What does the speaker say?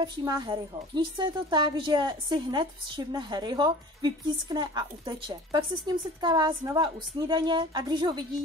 Všímá Harryho. V knížce je to tak, že si hned všimne Harryho, vypískne a uteče. Pak se s ním setkává znova u snídaně a když ho vidí,